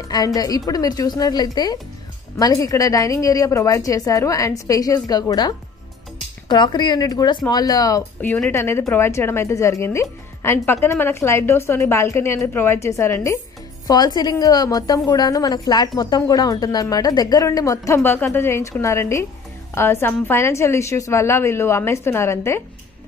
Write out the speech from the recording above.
And ఇప్పుడు మీరు చూసినట్లయితే మనకి ఇక్కడ dining area provide చేశారు. అండ్ స్పేషియస్గా కూడా క్రాకరీ యూనిట్ కూడా స్మాల్ యూనిట్ అనేది ప్రొవైడ్ చేయడం అయితే జరిగింది. అండ్ పక్కన మనకు స్లైడ్ డోర్స్ తోని బాల్కనీ అనేది ప్రొవైడ్ చేశారండి. ఫాల్ సీలింగ్ మొత్తం కూడాను మన ఫ్లాట్ మొత్తం కూడా ఉంటుందన్నమాట. దగ్గరుండి మొత్తం వర్క్ అంతా చేయించుకున్నారండి. Some financial issues వల్ల వీళ్ళు అమ్మేస్తున్నారంతే.